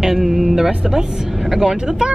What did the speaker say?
And the rest of us are going to the farm.